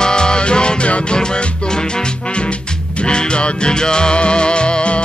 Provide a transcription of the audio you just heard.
Yo me atormento. Mira que ya.